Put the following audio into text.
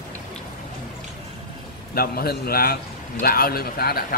100,000 ដុល្លារឲ្យលុយមួយសាដាក់ថា។